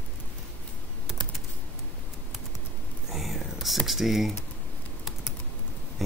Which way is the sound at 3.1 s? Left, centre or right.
Centre.